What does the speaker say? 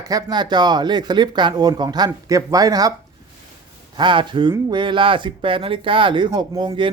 แคปหน้าจอเลขสลิปการโอนของท่านเก็บไว้นะครับ ถ้าถึงเวลา 18 นาฬิกาหรือ 6 โมงเย็น